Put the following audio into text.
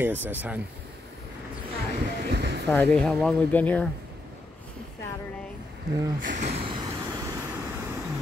Is this, hon? Friday. Friday. How long we been here? Saturday. Yeah.